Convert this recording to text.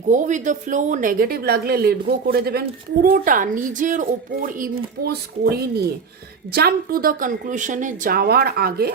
Go with the flow, negative লাগলে let go করে দেবেন। পুরোটা নিজের ওপর ইম্পোজ করে নিয়ে jump to the কনক্লুশনে যাওয়ার আগে।